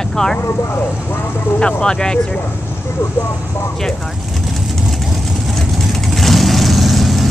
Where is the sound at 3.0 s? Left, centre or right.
Left.